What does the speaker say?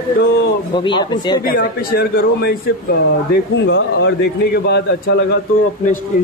तो वो भी आप उसको भी यहाँ पे शेयर करो। मैं इसे देखूंगा और देखने के बाद अच्छा लगा तो अपने।